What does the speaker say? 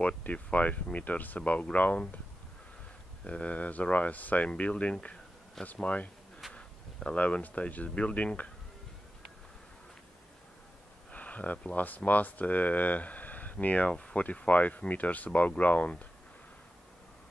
45 meters above ground. There are same building as my 11 stages building, plus mast near 45 meters above ground.